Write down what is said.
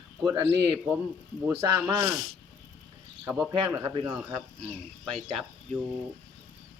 กดอันนี้ผมบูซ่ามา กับบ่แพงนะครับพี่น้องครับไปจับอยู่